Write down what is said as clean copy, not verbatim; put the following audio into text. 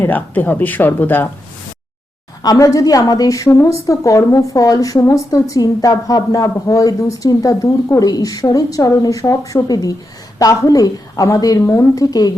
রাখতে হবে সর্বদা। আমরা যদি আমাদের সমস্ত কর্মফল, সমস্ত চিন্তা ভাবনা, ভয়, দুশ্চিন্তা দূর করে ঈশ্বরের চরণে সব সঁপে দিই, তাহলে আমাদের মন থেকে।